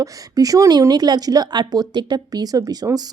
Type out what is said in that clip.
ভীষণ ইউনিক লাগছিল আর প্রত্যেকটা পিসও ভীষণ।